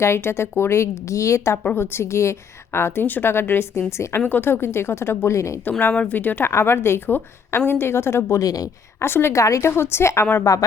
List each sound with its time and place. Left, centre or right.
0.0 s a woman's voice: left
1.6 s a woman's voice: left
4.2 s a woman's voice: left
6.1 s a woman's voice: left
6.5 s a woman's voice: left
8.4 s a woman's voice: left
9.0 s a woman's voice: left
9.3 s a woman's voice: left
10.5 s a woman's voice: left